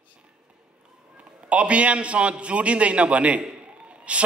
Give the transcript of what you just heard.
अभियानसँग जोडिँदैन भने।